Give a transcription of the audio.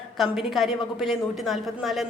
കമ്പനികാര്യ വകുപ്പിലെ 144.